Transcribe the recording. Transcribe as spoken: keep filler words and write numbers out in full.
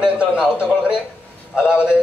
நான் ஒத்துக்கொள்கிறேன். அதாவது.